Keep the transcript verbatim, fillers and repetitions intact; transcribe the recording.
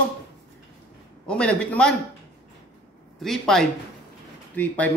Oh, may nagbit naman. three five. three five.